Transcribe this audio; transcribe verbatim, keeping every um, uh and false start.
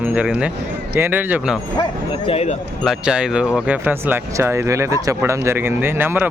జరిగింది. ఏం రేటు చెప్పినావు? లక్ష ఐదు. లక్ష ఐదు. ఓకే ఫ్రెండ్స్, లక్ష ఐదు వేలు అయితే చెప్పడం జరిగింది. నెంబర్.